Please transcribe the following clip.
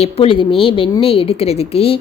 எப்பொழுதுமே வெண்ணெய் எடுக்கிறதுக்கு.